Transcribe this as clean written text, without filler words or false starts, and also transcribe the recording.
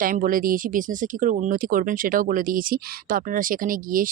Time বলে দিয়েছি, বিজনেসে কী করে উন্নতি করবেন সেটাও বলে দিয়েছি। তো আপনারা সেখানে গিয়ে।